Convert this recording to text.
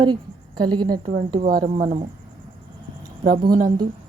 కలిగినటువంటి వారం మనము ప్రభువునందు.